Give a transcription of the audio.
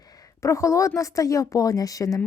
Прохолодно стає, опалення ще немає.